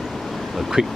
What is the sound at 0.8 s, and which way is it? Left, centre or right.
Speech, centre.